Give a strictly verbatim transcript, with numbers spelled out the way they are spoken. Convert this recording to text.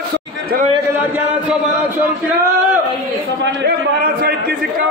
चलो एक हजार ग्यारह सौ बारह सौ रुपया, ये बारह सौ इक्कीस इक्यावन।